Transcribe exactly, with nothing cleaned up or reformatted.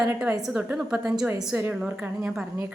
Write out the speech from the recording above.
പതിനെട്ട് വയസ്സ് തൊട്ട് മുപ്പത്തഞ്ച് വയസ്സ് വരെ ഉള്ളവർക്കാണ് ഞാൻ പറഞ്ഞേക്കുന്നത്.